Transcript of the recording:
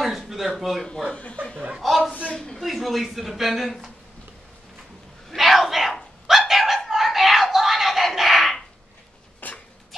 For their brilliant work. Officer, please release the defendants. Melville! But there was more marijuana than that!